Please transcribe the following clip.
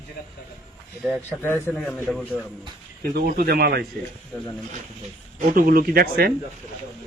এটা একসাথে আছে নাকি আমি এটা বলতে পারবো না। কিন্তু অটো দিয়ে মাল আইছে। এটা জানেন। অটোগুলো কি দেখছেন?